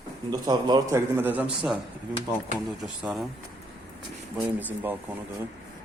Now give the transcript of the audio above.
İndi otaqları təqdim edəcəm sizə. Evin balkonunu da göstərim. Bu evimizin balkonudur.